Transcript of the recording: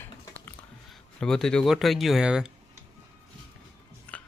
બધું તો ગોઠવાઈ ગયું છે હવે.